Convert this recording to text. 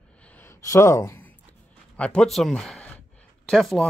So I put some Teflon